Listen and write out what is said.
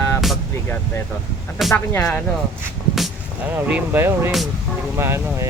Pag-click at ito. Ang tatak niya, ano, rim ba yun? Rim. Hindi ko maano.